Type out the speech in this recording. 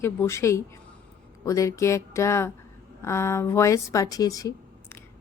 বসেই ওদেরকে একটা ভয়েস পাঠিয়েছি।